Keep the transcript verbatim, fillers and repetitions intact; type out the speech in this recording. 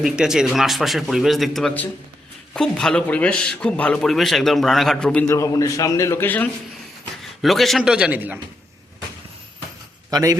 বিকতে আছে। দেখুন, আশপাশের পরিবেশ দেখতে পাচ্ছেন, খুব ভালো পরিবেশ, খুব ভালো পরিবেশ, একদম রানাঘাট রবীন্দ্র ভবনের সামনে লোকেশন। লোকেশনটাও জানিয়ে দিলাম, কারণ এই।